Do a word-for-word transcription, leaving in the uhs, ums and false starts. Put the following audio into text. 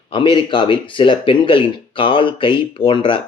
அமெரிக்காவில் சில பெண்களின் கால், கை போன்ற.